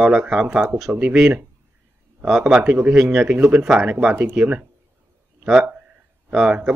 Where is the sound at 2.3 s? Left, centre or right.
Centre.